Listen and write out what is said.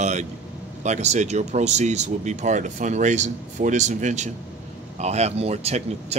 Like I said, your proceeds will be part of the fundraising for this invention. I'll have more technical.